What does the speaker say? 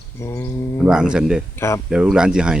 เพิ่นว่าจั่งซั้นเด้ ครับ แล้วลูกหลานสิให้